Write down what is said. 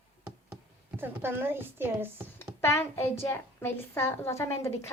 Tanıtmanı istiyoruz. Ben Ece, Melisa. Zaten benim de bir